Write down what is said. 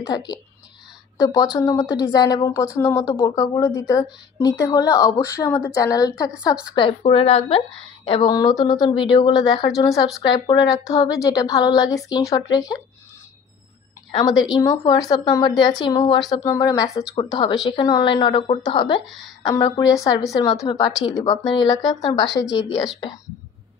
থাকি। তো পছন্দ মতো ডিজাইন এবং পছন্দ মতো বোরকাগুলো নিতে হলে অবশ্যই আমাদের চ্যানেলটাকে সাবস্ক্রাইব করে রাখবেন এবং নতুন নতুন ভিডিওগুলো দেখার জন্য সাবস্ক্রাইব করে রাখতে হবে। যেটা ভালো লাগে স্ক্রিনশট রেখে আমাদের imo WhatsApp number দেওয়া আছে, ইমো হোয়াটসঅ্যাপ নাম্বারে মেসেজ করতে হবে, সেখানে অনলাইন অর্ডার করতে হবে। আমরা কুরিয়ার সার্ভিসের মাধ্যমে পাঠিয়ে দিব, আপনার এলাকায় আপনার বাসায় যেয়ে দিয়ে আসবে।